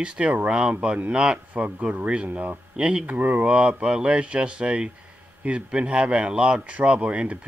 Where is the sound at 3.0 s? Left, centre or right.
Right.